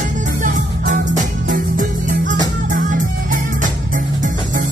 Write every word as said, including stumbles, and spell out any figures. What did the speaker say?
(no speech)